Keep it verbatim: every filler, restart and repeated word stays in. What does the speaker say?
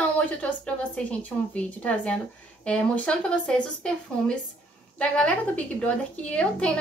Então hoje eu trouxe pra vocês, gente, um vídeo trazendo, é, mostrando pra vocês os perfumes da galera do Big Brother que eu tenho.